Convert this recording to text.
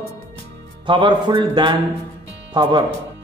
powerful than power.